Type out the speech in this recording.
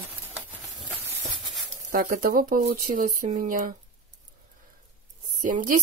Так, итого получилось у меня 7, 10.